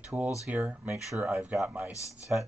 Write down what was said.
Tools here, make sure I've got my set